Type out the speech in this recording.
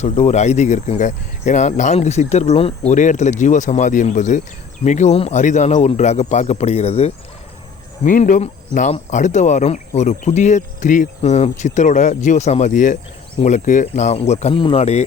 சொல்லிட்டு ஒரு ஐதீகம் இருக்குங்க. ஏன்னா 4 சித்தர்களும் ஒரே இடத்துல ஜீவசமாதி என்பது மிகவும் அரிதான ஒன்றாக பார்க்கப்படுகிறது. மீண்டும் நாம் அடுத்த வாரம் ஒரு புதிய சித்தரோட ஜீவசமாதியை உங்களுக்கு நான் உங்கள் கண் முன்னாடியே.